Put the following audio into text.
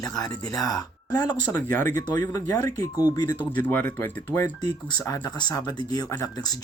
Kailanganin nila. Alala ko sa nangyari ito yung nangyari kay Kobe nitong January 2020 kung saan nakasama din niya yung anak niyang si